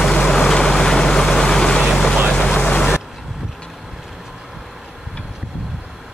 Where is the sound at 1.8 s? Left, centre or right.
Centre; by 2.8 s left.